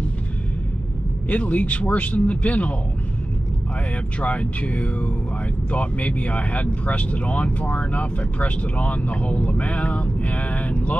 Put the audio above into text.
It leaks worse than the pinhole. I have tried to, I thought maybe I hadn't pressed it on far enough. I pressed it on the whole amount, and lo